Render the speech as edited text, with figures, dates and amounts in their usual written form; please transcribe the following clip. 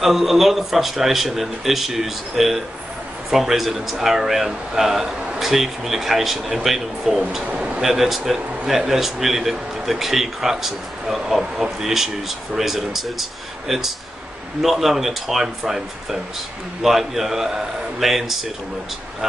A lot of the frustration and issues from residents are around clear communication and being informed. That's really the key crux of the issues for residents. It's not knowing a time frame for things, like, you know, land settlement.